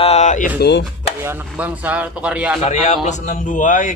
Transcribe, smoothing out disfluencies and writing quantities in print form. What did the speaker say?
Itu Karya anak bangsa atau karya anak Karya plus 62.